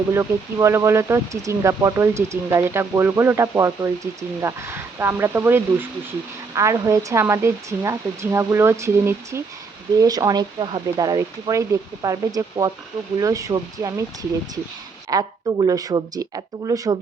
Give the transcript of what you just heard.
এগুলোকে কি বলো বলো তো? চিচিঙ্গা, পটল চিচিঙ্গা, যেটা গোল গোল ওটা পটল চিচিঙ্গা। তো আমরা তো বলি দুসকুশি। আর হয়েছে আমাদের ঝিঙা, তো ঝিঙাগুলোও ছিঁড়ে নিচ্ছি, বেশ অনেকটা হবে। দাঁড়াও একটু পরেই দেখতে পারবে যে কতগুলো সবজি আমি ছিঁড়েছি। এতগুলো সবজি, এতগুলো সবজি।